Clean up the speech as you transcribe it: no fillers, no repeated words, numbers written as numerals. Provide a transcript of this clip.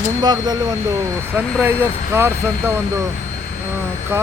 ಮುಂಭಾಗದಲ್ಲಿ ಒಂದು Sunrisers cars ಅಂತ ಒಂದು.